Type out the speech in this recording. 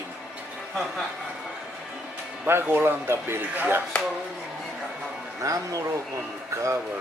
Bag Olanda, Belgia. N-am noroc, mă, mâncavă.